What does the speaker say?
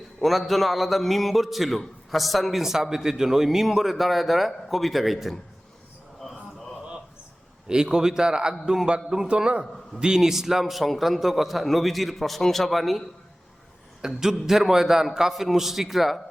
ওনার জন্য আলাদা মিম্বর ছিল হাসান বিন সাবিতের জন্য, ওই মিম্বরে দাঁড়ায় দাঁড়ায় কবিতা গাইতেন। এই কবিতার আগডুম বাগডুম তো না, দিন ইসলাম সংক্রান্ত কথা, নবীজির প্রশংসা বাণী। যুদ্ধের ময়দান, কাফির মুশরিকরা।